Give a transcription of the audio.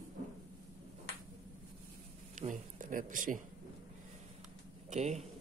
Nih, terlihat bersih. Oke.